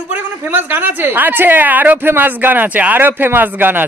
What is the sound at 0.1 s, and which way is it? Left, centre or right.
A woman's voice, right.